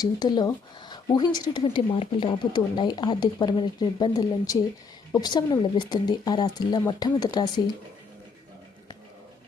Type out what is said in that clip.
జీవితంలో ఊహించినటువంటి మార్పులు రాబోతూ ఉన్నాయి. ఆర్థికపరమైన ఇబ్బందుల నుంచి ఉపశమనం లభిస్తుంది. ఆ రాశుల్లో మొట్టమొదటి రాశి.